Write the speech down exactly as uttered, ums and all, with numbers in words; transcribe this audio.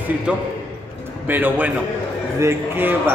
Pero bueno, ¿de qué va?